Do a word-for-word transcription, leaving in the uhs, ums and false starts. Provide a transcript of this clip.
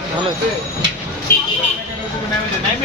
ভালো।